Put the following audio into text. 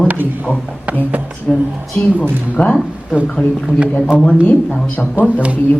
있고, 네, 지금 주인공님과 또 거기에 대한 어머님 나오셨고, 또 우리.